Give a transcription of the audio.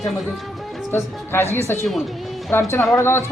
त्याच्यामध्ये तर खाजगी सचिव म्हणून. तर आमच्या नरवाड गावात.